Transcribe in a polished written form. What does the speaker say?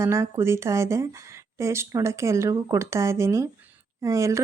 ಚೆನ್ನಾಗಿ ಕುದೀತಾ ಇದೆ. ಟೇಸ್ಟ್ ನೋಡೋಕ್ಕೆ ಎಲ್ರಿಗೂ ಕೊಡ್ತಾಯಿದ್ದೀನಿ. ಎಲ್ಲರೂ.